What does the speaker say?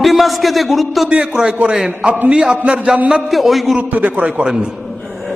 মাছকে যে গুরুত্ব দিয়ে ক্রয় করেন, আপনি আপনার জান্নাতকে ওই গুরুত্ব দিয়ে ক্রয় করেননি।